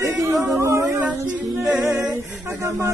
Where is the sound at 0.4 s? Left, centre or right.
Right.